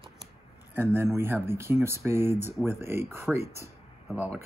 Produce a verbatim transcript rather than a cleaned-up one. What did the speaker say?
And then we have the King of Spades with a crate of avocados.